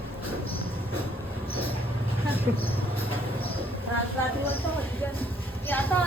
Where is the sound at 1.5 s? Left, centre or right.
Centre.